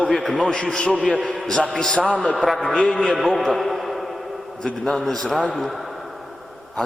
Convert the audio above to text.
Człowiek nosi w sobie zapisane pragnienie Boga. Wygnany z raju.